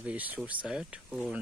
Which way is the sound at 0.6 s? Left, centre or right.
Centre.